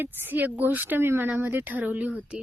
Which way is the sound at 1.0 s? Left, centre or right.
Right.